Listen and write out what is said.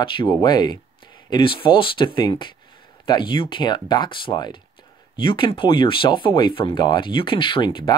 You away. It is false to think that you can't backslide. You can pull yourself away from God. You can shrink back.